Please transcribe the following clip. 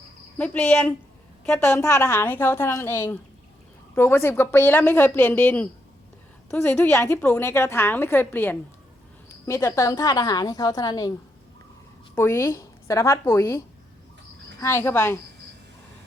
ไม่เปลี่ยนแค่เติมธาตุอาหารให้เขาเท่านั้นเอง ปลูกมา10 กว่าปีแล้วไม่เคยเปลี่ยนดิน ทุกสิ่งทุกอย่างที่ปลูกในกระถางไม่เคยเปลี่ยน มีแต่เติมธาตุอาหารให้เขาเท่านั้นเอง ปุ๋ยสารพัดปุ๋ย ให้เข้าไป